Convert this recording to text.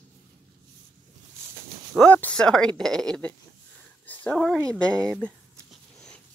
Whoops, sorry, babe. Sorry, babe.